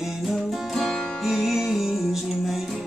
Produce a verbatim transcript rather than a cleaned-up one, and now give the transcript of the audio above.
Ain't no easy man.